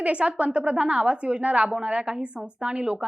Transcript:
देशात पंतप्रधान आवास योजना राबवणाऱ्या काही संस्था आणि लोकांना.